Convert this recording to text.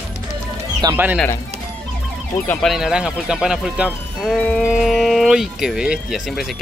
Campana y naranja. Full campana y naranja, full campana, full campana. Uy, qué bestia. Siempre se